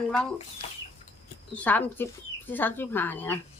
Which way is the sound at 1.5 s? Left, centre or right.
Centre.